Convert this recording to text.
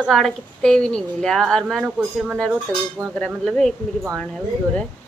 आड़े कित्ते भी नहीं मिला। और मैंने कोई फिर मैंने रोहतक भी फोन करा, मतलब एक मेरी बाहण है उस धोरे।